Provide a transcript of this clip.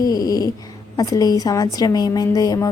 అసలు ఈ సంవత్సరం ఏమైందో ఏమో.